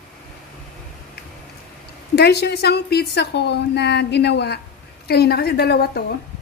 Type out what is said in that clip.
Guys, yung isang pizza ko na ginawa kanina kasi dalawa to.